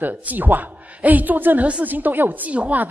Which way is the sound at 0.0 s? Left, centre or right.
Right.